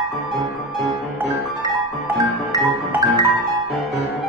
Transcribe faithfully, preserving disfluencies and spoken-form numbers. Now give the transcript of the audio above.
(no speech)